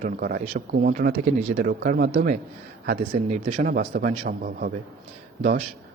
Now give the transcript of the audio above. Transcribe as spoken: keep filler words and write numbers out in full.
করা। এসব কুমন্ত্রণা থেকে নিজেদের রক্ষার মাধ্যমে হাদিসের নির্দেশনা বাস্তবায়ন সম্ভব হবে। দশ।